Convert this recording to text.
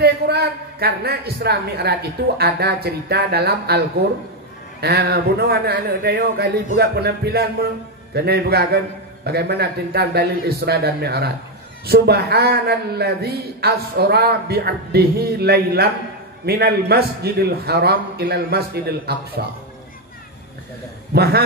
Quran? Karena Isra Mi'raj itu ada cerita dalam Al-Quran. Ha, bunoe aneuk-aneuk tanyoe kali peugah penampilan meuh. Keuneuk peugah kan bagaimana tentang dalil Isra dan Mi'raj. Subhanalladzi asra bi'abdihi lailan minal masjidil haram ilal masjidil aqsa. Maha